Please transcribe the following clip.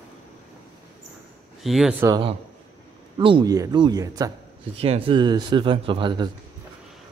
11月12号，鹿野站，时间是4分，首发的。